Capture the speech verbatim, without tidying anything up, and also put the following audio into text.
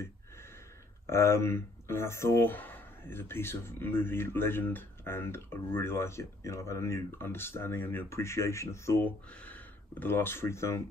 Um, and now Thor is a piece of movie legend, and I really like it. You know, I've had a new understanding, a new appreciation of Thor with the last three film,